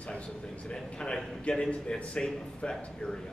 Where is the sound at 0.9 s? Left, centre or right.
Left.